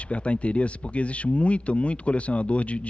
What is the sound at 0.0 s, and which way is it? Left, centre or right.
Speech, left.